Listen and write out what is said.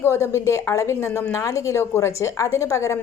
ഗോതമ്പിന്റെ അളവിൽ നിന്നും 4 കിലോ കുറച്ച് അതിനു പകരം.